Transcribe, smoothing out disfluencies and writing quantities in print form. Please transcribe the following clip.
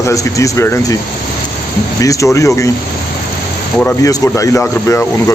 था, इसकी 30 भेड़ें थी, 20 चोरी हो गई और अभी इसको 2.5 लाख रुपया उनका।